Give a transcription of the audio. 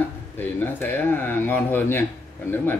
Thì nó sẽ ngon hơn nha. Còn nếu mà